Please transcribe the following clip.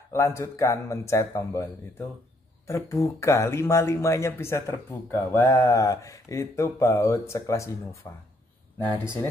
lanjutkan mencet tombol itu terbuka, lima-limanya bisa terbuka. Wah, itu baut sekelas Innova. Nah, di sini.